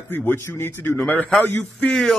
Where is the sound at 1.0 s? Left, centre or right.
Left.